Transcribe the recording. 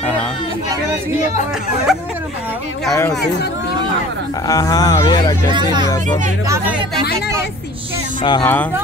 Ajá. Ay, sí. Ajá, viera que sí, mira, son. Ajá.